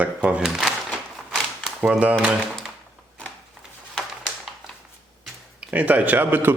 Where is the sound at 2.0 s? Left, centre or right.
Right.